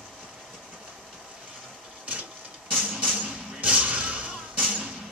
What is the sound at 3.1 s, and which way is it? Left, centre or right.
Music, right.